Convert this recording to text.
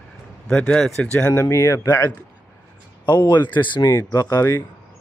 بدأت الجهنمية بعد أول تسميد بقري.